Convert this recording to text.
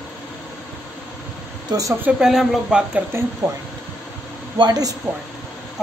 तो सबसे पहले हम लोग बात करते हैं point. What is point?